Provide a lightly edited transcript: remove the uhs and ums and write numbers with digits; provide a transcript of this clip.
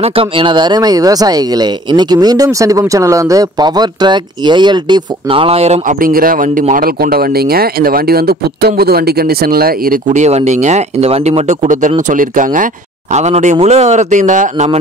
வணக்கம் எனது அருமை விவசாயிகளே, இன்னைக்கு மீண்டும் சந்திப்போம் சேனலில் வந்து power track ALT 4000 அப்படிங்கிற வண்டி மாடல் கொண்ட வண்டிங்க. இந்த வண்டி வந்து புத்தம்புது வண்டி கண்டிஷனில் இருக்கக்கூடிய வண்டிங்க. இந்த வண்டி மட்டும் கொடுத்துருன்னு சொல்லியிருக்காங்க. அதனுடைய முழு விவரத்தையும் தான் நம்ம.